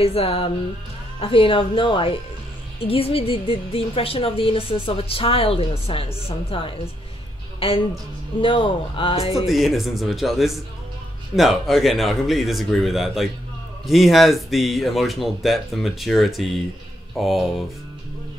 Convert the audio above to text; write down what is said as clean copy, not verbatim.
Is a feeling of no, it gives me the impression of the innocence of a child in a sense sometimes. And no, I... It's not the innocence of a child. No, okay, no, I completely disagree with that. Like, he has the emotional depth and maturity of